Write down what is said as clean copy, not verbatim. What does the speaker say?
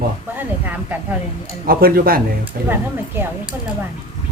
บ่ทันได้ถามกันเท่านี้อัน เอาเพิ่นอยู่บ้านไหน อยู่บ้านเท่าไม้แก้วอยู่คนละบ้าน